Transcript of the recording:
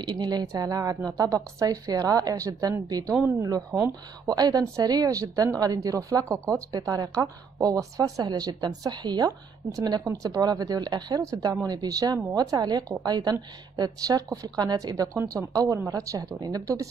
بإذن الله تعالى عندنا طبق صيفي رائع جدا بدون لحوم وأيضا سريع جدا، غادي نديروه في la cocotte بطريقة ووصفه سهلة جدا صحية. نتمنىكم تتبعوا la vidéo الأخير وتدعموني ب j'aime وتعليق، وأيضا تشاركوا في القناة إذا كنتم أول مرة تشاهدوني. نبدو.